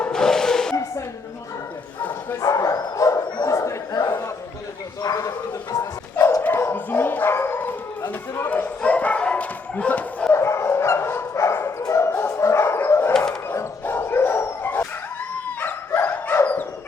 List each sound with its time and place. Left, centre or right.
0.0 s a sound: centre
2.4 s bow-wow: left
5.0 s a sound: left
6.4 s dog: left
8.4 s bow-wow: left
10.3 s dog: left
11.8 s dog: left
12.0 s dog: left
16.0 s dog: left